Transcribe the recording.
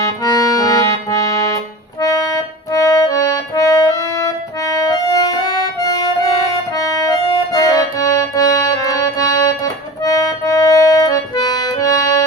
(no speech)